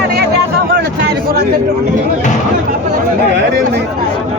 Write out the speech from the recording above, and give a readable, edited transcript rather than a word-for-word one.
കാര്യം.